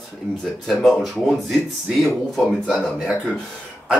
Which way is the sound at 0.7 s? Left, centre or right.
Centre.